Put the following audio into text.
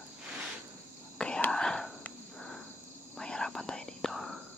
Kaya mahirapan tayo dito.